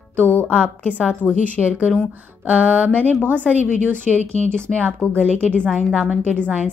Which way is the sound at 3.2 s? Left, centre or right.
Right.